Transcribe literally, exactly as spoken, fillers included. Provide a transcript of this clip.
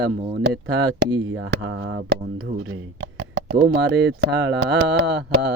মনে থাকি আহা বন্ধুরে তোমারে ছাড়া।